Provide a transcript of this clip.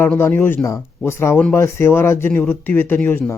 अनुदान योजना व श्रावणबाळ सेवा राज्य निवृत्ती वेतन योजना.